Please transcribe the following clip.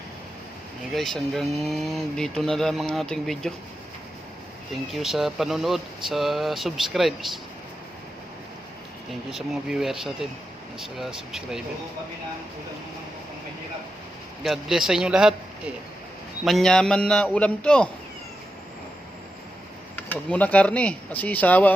Okay guys, hanggang dito na lamang ang ating video. Thank you sa panonood, sa subscribes. Thank you sa mga viewers natin, sa subscriber. Kami ng ulam ng mga pangmahirap. God bless sa inyo lahat. Eh, manyaman na ulam to. Huwag mo na karne kasi sawa.